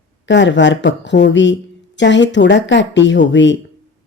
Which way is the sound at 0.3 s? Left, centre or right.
Left.